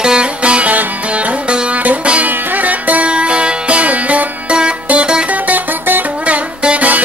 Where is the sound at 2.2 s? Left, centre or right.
Right.